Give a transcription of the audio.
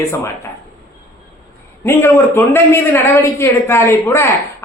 பேச மாட்டார். நீங்கள் ஒரு தொண்டன் மீது நடவடிக்கை எடுத்தாலே கூட.